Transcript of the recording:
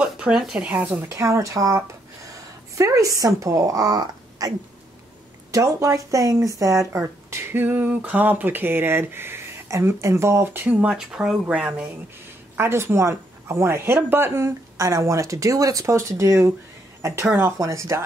Footprint it has on the countertop. Very simple. I don't like things that are too complicated and involve too much programming. I want to hit a button and I want it to do what it's supposed to do and turn off when it's done.